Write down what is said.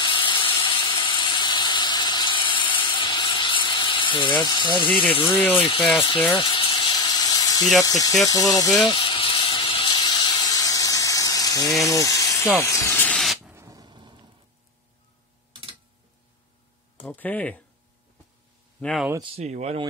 Okay, that heated really fast there. Heat up the tip a little bit. And we'll jump. Okay. Now let's see, why don't